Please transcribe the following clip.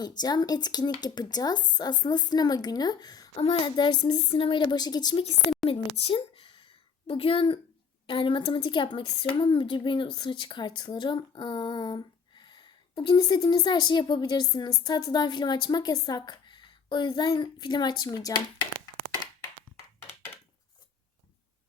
Etkinlik yapacağız. Aslında sinema günü ama dersimizi sinemayla başa geçmek istemediğim için bugün yani matematik yapmak istiyorum ama müdür beyin odasına çıkartılırım. Bugün istediğiniz her şeyi yapabilirsiniz. Tahtadan film açmak yasak. O yüzden film açmayacağım.